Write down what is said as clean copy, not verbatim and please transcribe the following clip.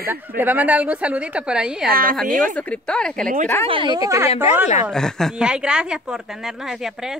Le va a mandar algún saludito por ahí a los amigos suscriptores que le extrañan y que querían verla. Y ay, gracias por tenernos ese aprecio.